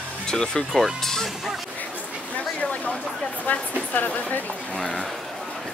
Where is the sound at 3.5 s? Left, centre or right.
Left.